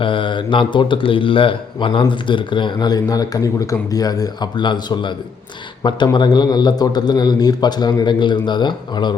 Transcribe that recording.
நான் தோட்டத்தில் இல்லை, வனாந்திரத்தில் இருக்கிறேன், அதனால் என்னால் கனி கொடுக்க முடியாது அப்படிலாம் அது சொல்லாது. மற்ற மரங்கள்லாம் நல்ல தோட்டத்தில் நல்ல நீர்ப்பாய்ச்சலான இடங்கள் இருந்தால் தான் வளரும்.